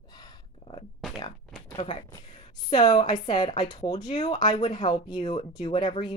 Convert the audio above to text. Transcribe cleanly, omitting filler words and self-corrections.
God, yeah. Okay. So I said, I told you I would help you do whatever you